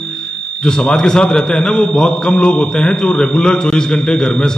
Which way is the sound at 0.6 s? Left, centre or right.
Centre.